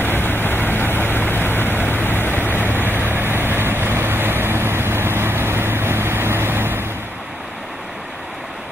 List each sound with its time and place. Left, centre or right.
0.0 s vehicle: left
2.7 s vehicle: right